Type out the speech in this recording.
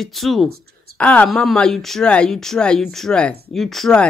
Two. Ah, mama, you try, you try, you try, you try.